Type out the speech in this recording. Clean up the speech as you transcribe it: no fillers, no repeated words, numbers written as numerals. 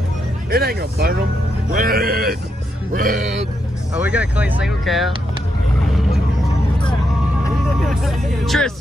It ain't gonna burn them. Red, red. Oh, we got a clean single cab. Tris.